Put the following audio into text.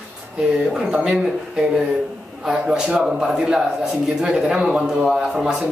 Bueno, también lo ayuda a compartir las inquietudes que tenemos en cuanto a la formación.